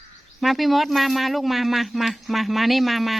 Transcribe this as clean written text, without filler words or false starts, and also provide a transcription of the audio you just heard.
มาพี่มดมามาลูกมามามามามานี่มามา